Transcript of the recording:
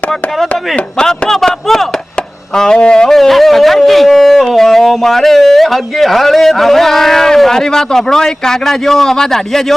કરો તમે. બાપો બાપો. આવો આવો આવો, મારે હગે હાલે. હવે મારી વાત સાંભળો, એક કાગડા જેવો અવાજ, આડિયા જેવો.